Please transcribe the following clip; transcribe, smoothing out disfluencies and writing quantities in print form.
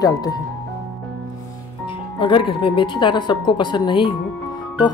डालते हैं। अगर घर में मेथी दाना सबको पसंद नहीं हो तो।